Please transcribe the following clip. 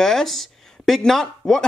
Verse. Big Nut, what